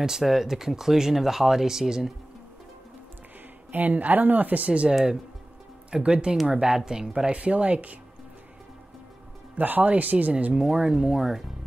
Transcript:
It's the conclusion of the holiday season. And I don't know if this is a good thing or a bad thing, but I feel like the holiday season is more and more